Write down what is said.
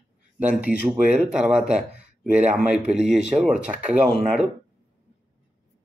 దాన్ని తీసుకుపోయారు. తర్వాత వేరే అమ్మాయి పెళ్లి చేశారు, వాడు చక్కగా ఉన్నాడు.